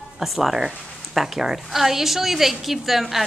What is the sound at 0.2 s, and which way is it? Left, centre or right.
A woman's voice, centre.